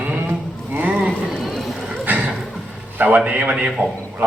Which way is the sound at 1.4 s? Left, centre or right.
Centre.